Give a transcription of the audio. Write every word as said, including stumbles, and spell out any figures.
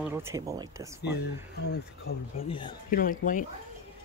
A little table like this one. Yeah, I don't like the color, but yeah. You don't like white?